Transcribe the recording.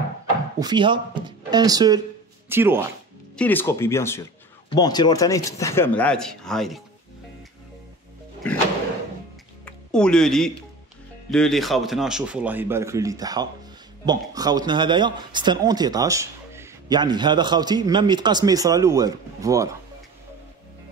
وفيها un seul tiroir télescopé bien sûr. Bon، tiroir تاعنا يتفتح كامل عادي، هاي ليكم. و le lit خاوتنا، شوفوا الله يبارك le lit تاعها. Bon خاوتنا، هذايا c'est un anti-tache، يعني هذا خاوتي même يتقاس ما يصرى له والو. Voilà.